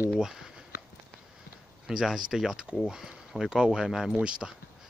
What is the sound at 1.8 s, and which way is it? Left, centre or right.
Speech, centre.